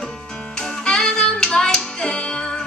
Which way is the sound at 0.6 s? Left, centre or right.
Centre.